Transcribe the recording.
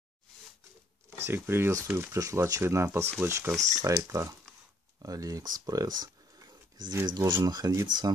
Всех приветствую, пришла очередная посылочка с сайта AliExpress. Здесь должен находиться.